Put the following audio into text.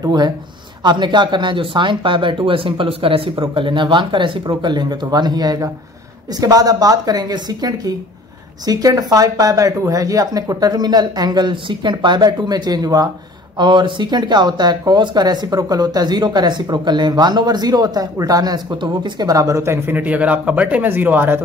2 है। आपने क्या करना है, जो sine pi by 2 है सिंपल उसका रेसिप्रोकल लेना है, 1 का रेसिप्रोकल लेंगे तो 1 ही आएगा। इसके बाद आप बात करेंगे सीकेंट की। Secant 5 pi by 2 है, ये अपने को terminal angle secant pi by 2 में चेंज हुआ। और सीकेंट क्या होता है, कॉस का रेसिप्रोकल होता है, 0 का रेसिप्रोकल लें 1 ओवर 0 होता है, उल्टाना है इसको तो वो किसके बराबर होता है, इन्फिनिटी। अगर आपका बटे में 0 आ रहा है तो।